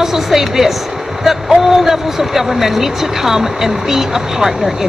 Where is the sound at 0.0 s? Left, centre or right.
Centre.